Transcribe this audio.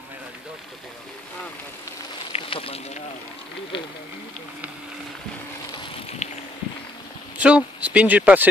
Era ridotto però. Tutto abbandonato. Su, spingi il passeggero.